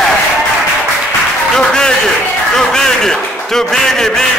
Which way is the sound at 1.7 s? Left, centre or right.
Centre.